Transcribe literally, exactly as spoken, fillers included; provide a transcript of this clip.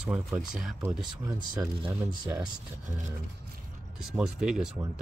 This one, for example, this one's a lemon zest. Um, this most vigorous one.